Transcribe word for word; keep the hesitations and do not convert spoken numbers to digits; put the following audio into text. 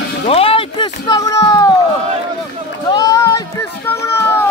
Joy Krishna Guru, Joy Krishna Guru.